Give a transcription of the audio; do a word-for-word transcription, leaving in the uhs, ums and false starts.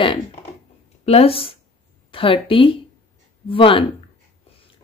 ten plus thirty one.